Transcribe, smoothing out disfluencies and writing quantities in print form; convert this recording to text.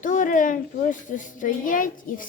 Просто стоять і.